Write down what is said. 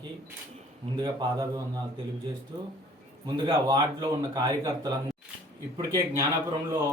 ముందుగా పాదాభివందనాలు తెలియజేస్తూ, ముందుగా వార్డులో ఉన్న కార్యకర్తలందరూ ఇప్పటికే జ్ఞానాపురంలో